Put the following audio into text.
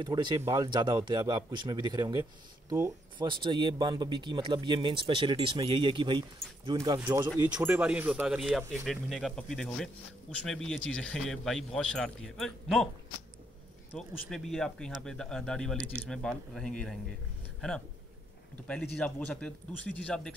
थोड़े से बाल ज़्यादा होते हैं, अब आपको इसमें भी दिख रहे होंगे। तो फर्स्ट ये बान पपी की मतलब ये मेन स्पेशलिटी इसमें यही है कि भाई जो इनका जॉज, ये छोटे बारी में भी होता है, अगर ये आप 1-1.5 महीने का पपी देखोगे उसमें भी ये चीज़ है, ये भाई बहुत शरारती है, नो, तो उसमें भी ये आपके यहाँ पे दाढ़ी वाली चीज़ में बाल रहेंगे ही रहेंगे, है ना। तो पहली चीज़ आप वो सकते हो। दूसरी चीज़ आप देख